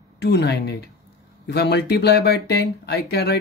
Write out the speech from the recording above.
298. If I multiply by 10, I can write.